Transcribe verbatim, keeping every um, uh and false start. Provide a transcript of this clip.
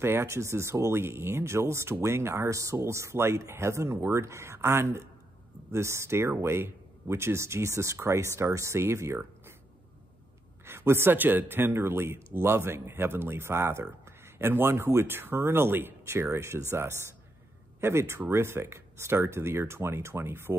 Dispatches his holy angels to wing our soul's flight heavenward on this stairway, which is Jesus Christ our Savior. With such a tenderly loving Heavenly Father, and one who eternally cherishes us, have a terrific start to the year twenty twenty-four.